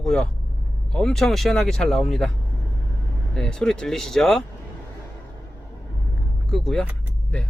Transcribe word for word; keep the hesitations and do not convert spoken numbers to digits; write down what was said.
고요. 엄청 시원하게 잘 나옵니다. 네, 소리 들리시죠? 끄고요. 네.